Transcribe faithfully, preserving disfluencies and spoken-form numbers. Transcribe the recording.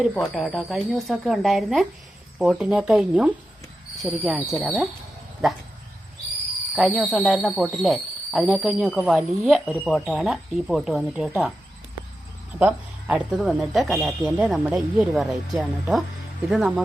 ഒരു പോട്ടാ കേട്ടോ. കഴിഞ്ഞ ദിവസമൊക്കെ ഉണ്ടായിരുന്ന പോട്ടിനെ കഴിഞ്ഞും ശരിക്കും കാണിച്ചു തരാവേ. ഇതാ കഴിഞ്ഞ ദിവസം ഉണ്ടായിരുന്ന പോട്ടില്ലേ, അതിനെ കഴിഞ്ഞൊക്കെ വലിയ ഒരു പോട്ടാണ് ഈ പോട്ട് വന്നിട്ട് കേട്ടോ. അപ്പം അടുത്തത് വന്നിട്ട് കലാത്തിയന്റെ നമ്മുടെ ഈ ഒരു വെറൈറ്റിയാണ് കേട്ടോ. ഇത് നമുക്ക്.